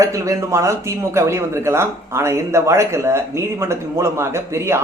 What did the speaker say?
வழக்கில் வேண்டுமானால் திமுக வெளியே வந்திருக்கலாம். ஆனா இந்த வழக்கில் நீதிமன்றத்தின் மூலமாக பெரிய